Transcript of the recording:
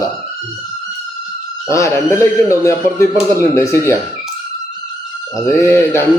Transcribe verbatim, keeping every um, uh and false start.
ആ രണ്ട് ലൈറ്റ് ഉണ്ട്, ഒന്ന് അപ്പുറത്തും ഇപ്പുറത്തെല്ലാം ഉണ്ട്. ശരിയാ, അത് രണ്ട്.